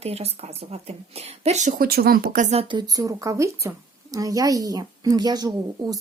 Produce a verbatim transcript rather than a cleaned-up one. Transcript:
І розказувати. Перше хочу вам показати цю рукавицю. Я її в'яжу у